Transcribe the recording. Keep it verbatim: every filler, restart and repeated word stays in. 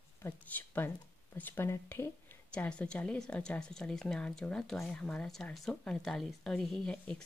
पचपन, पचपन अट्ठे चार सौ चालीस और चार सौ चालीस में आठ जोड़ा तो आया हमारा चार सौ अड़तालीस और यही है एक।